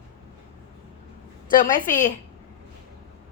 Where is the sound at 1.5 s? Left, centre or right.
Left.